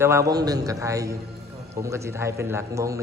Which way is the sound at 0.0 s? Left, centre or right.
Centre.